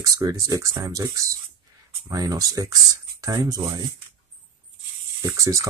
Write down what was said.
X squared is x times x minus x times y. X is